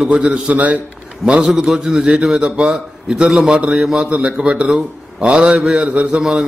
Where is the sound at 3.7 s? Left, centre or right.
Centre.